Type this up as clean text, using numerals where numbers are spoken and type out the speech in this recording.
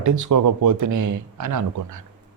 పట్టించుకోకపోతేనే అని అనుకున్నాను.